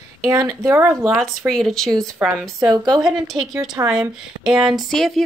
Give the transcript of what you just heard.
And there are lots for you to choose from, so go ahead and take your time and see if you